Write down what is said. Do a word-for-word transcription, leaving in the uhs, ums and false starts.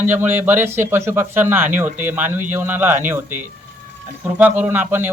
गांजामुळे बरेचसे पशुपक्ष्यांना हानी होते, मानवी जीवनाला हानी होते आणि कृपा करून आपण.